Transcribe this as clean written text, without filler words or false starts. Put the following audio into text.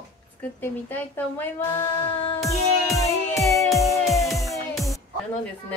作ってみたいと思います。イエーイ。あのですね。